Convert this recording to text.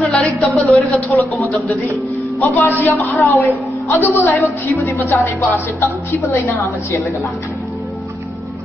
ꯂꯥꯏꯔꯤꯛ ꯇꯝꯕ ꯂꯣꯏꯔꯒ ꯊꯣꯛꯂꯛꯄ ꯃꯇꯝꯗꯗꯤ ꯃꯄꯥꯁꯤ ꯌꯥꯝ ꯍꯔꯥꯎꯋꯦ꯫ ꯑꯗꯨꯕꯨ ꯂꯥꯏꯕꯛ ꯊꯤꯕꯗꯤ ꯃꯆꯥꯅꯤꯄꯥꯁꯦ ꯇꯝꯊꯤꯕ ꯂꯥꯏꯅꯥ ꯑꯃ ꯆꯦꯜꯂꯒ ꯂꯥꯛꯈ꯭ꯔꯦ꯫